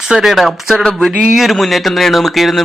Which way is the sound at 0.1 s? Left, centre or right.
Centre.